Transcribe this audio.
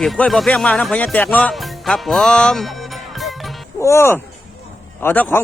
ถือกล้วยบ่เพียงมาน้ำพญาแตกเนาะครับผม โอ้ เอาเจ้าของ